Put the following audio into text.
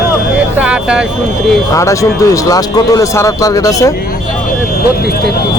এটা 28, 29। 28, 29। লাস্ট কত হলে সারার টার্গেট আছে? 32, 33।